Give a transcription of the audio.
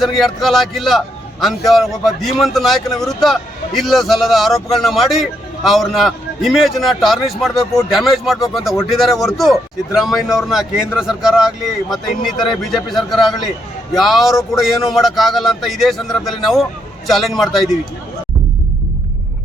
ಎರ್ತಕಾಲ ಹಾಕಿಲ್ಲ ಅಂತ ಒಬ್ಬ ಧೀಮಂತ ನಾಯಕನ ವಿರುದ್ಧ ಇಲ್ಲ ಸಲ್ಲದ ಆರೋಪಗಳನ್ನ ಮಾಡಿ ಅವ್ರನ್ನ ಇಮೇಜ್ನ ಟಾರ್ನಿಶ್ ಮಾಡಬೇಕು, ಡ್ಯಾಮೇಜ್ ಮಾಡಬೇಕು ಅಂತ ಹೊರಟಿದ್ದಾರೆ ಹೊರತು ಸಿದ್ದರಾಮಯ್ಯನವ್ರನ್ನ ಕೇಂದ್ರ ಸರ್ಕಾರ ಆಗಲಿ ಮತ್ತೆ ಇನ್ನಿತರೆ ಬಿಜೆಪಿ ಸರ್ಕಾರ ಆಗಲಿ ಯಾರು ಕೂಡ ಏನೂ ಮಾಡೋಕ್ಕಾಗಲ್ಲ ಅಂತ ಇದೇ ಸಂದರ್ಭದಲ್ಲಿ ನಾವು ಚಾಲೆಂಜ್ ಮಾಡ್ತಾ ಇದ್ದೀವಿ.